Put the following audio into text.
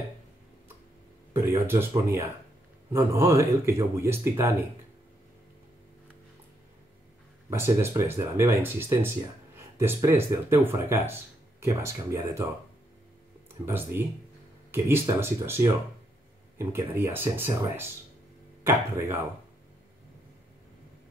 Però jo et responia: "No, no, el que jo vull és Titanic." Va ser després de la meva insistència, després del teu fracàs, que vas canviar de to. Em vas dir que, vista la situació, em quedaria sense res, cap regal.